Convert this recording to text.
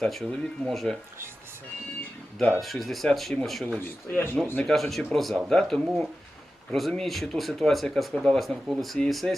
Чоловік може. 60. Да, 60 чимось чоловік. Ну, не кажучи про зал. Да? Тому, розуміючи ту ситуацію, яка складалась навколо цієї сесії,